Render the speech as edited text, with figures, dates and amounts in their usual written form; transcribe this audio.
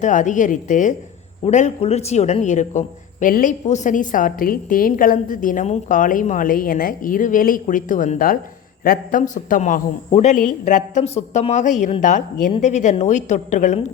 அதிகரித்து உடல் குளிர்ச்சியுடன் இருக்கும். வெள்ளை பூசணி சாற்றில் தேன் கலந்து தினமும் காலை மாலை என இருவேளை குடித்து வந்தால் இரத்தம் சுத்தமாகும். உடலில் இரத்தம் சுத்தமாக இருந்தால் எந்தவித நோய் தொற்றுகளும்.